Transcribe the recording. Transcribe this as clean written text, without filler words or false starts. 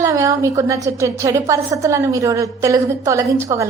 మీకున్న చెడు పరిస్థితులను మీరు తొలగించుకోగలరు.